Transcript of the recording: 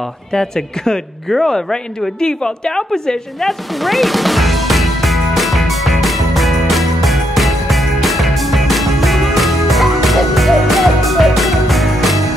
That's a good girl, right into a default down position. That's great.